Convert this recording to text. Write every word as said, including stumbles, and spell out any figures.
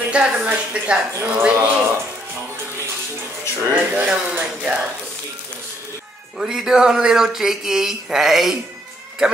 Aspettato, ma aspettato, non veniva. True. Allora abbiamo mangiato. What are you doing, little chickie? Hey.